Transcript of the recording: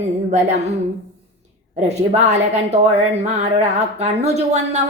ബലം. ഋഷിബാലകൻ തോഴന്മാരുടെ ആ കണ്ണു ചുവന്ന.